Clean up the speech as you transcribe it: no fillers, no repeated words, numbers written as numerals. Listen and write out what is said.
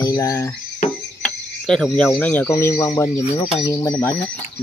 Đây là cái thùng dầu nó nhờ con nghiêng qua bên dùm những con nghiêng bên bển đó.